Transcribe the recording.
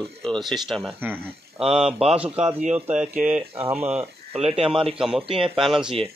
System है। बाज़ औक़ात ये होता है कि हम प्लेटें हमारी कम होती हैं, पैनल्स ये।